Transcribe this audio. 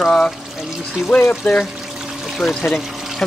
Off, and you can see way up there, that's where it's heading.